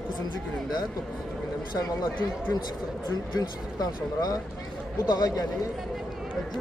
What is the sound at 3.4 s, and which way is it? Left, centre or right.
A man's voice, left.